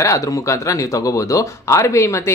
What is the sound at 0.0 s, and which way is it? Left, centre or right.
Speech, left.